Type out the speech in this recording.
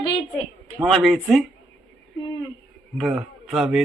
Beach. मला प्यायचंय? बरं, तुला.